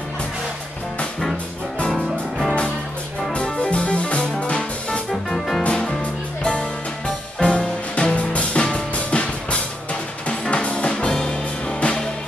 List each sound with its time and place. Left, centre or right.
1.9 s music: centre
3.5 s music: left
7.3 s music: left